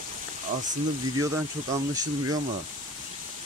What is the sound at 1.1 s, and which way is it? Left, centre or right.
Speech, centre.